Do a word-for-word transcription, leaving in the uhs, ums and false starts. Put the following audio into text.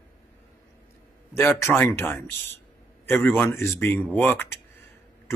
They are trying times. Everyone is being worked.